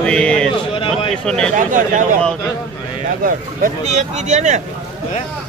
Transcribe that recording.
3221 ભાવ છે. 32 21 દે ને.